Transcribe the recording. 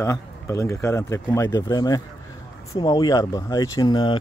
Pe lângă care am trecut mai devreme, fumau iarbă. Aici în